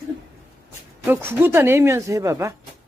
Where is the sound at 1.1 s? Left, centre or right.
Centre.